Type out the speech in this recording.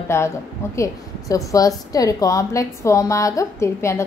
ஆகும். Okay, so first ஒரு complex form ஆகும். திருப்பி அந்த